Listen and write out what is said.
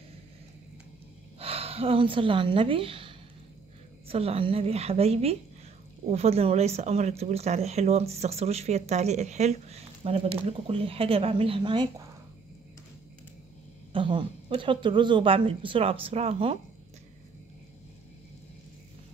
اهو نصلي على النبي، صلي على النبي يا حبايبي. وفضلا وليس أمر اكتبوا لي تعليق حلو، ما تستخسروش فيا التعليق الحلو، ما أنا بجيب لكم كل حاجة بعملها معاكم اهو. وتحط الرز وبعمل بسرعة بسرعة اهو.